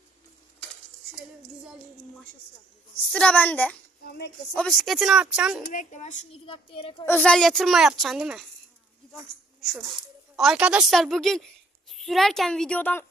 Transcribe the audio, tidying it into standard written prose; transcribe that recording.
Şöyle güzel bir maşası var. Sıra bende. Tamam, bekle sen. O bisikleti ne yapacaksın? Şimdi bekle, ben şunu 2 dakika yere koyayım. Özel yatırma yapacaksın, değil mi? Gidon. Şurada. Arkadaşlar, bugün sürerken videodan.